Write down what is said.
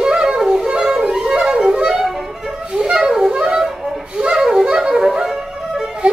(no speech)